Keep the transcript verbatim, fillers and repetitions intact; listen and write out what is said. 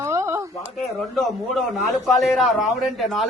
ఒకటి రెండు మూడు నాలుగు కాలేరా రాముడంటే నాలుగు.